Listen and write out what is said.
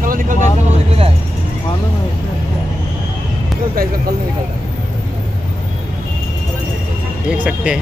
Colour निकलता है, इसका कलर निकलेगा। मालूम है। निकलता है, इसका कलर निकलता है। देख सकते हैं।